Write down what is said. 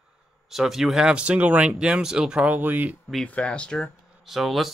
So if you have single rank DIMMs, it'll probably be faster. So let's